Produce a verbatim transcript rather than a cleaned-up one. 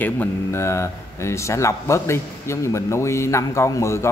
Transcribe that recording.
Kiểu mình sẽ lọc bớt đi, giống như mình nuôi năm con, mười con.